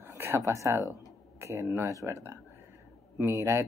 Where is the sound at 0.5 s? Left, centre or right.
Right.